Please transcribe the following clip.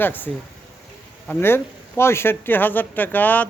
রাখছি আপনার 65,000 টাকা।